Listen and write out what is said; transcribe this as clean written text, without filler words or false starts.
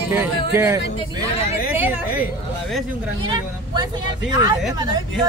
¿Qué? A la vez un gran hoyo. Puede enseñar. Ay, me mandó el video.